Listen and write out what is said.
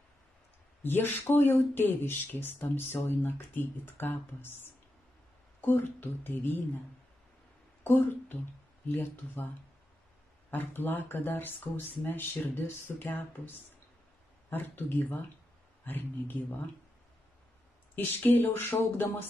Ieškojau tėviškės tamsioj nakty it kapas. Kur tu, tėvyne? Kur tu, Lietuva? Ar plaka dar skausme širdis sukepus? Ar tu gyva, ar negyva? Iškėliau šaukdamas.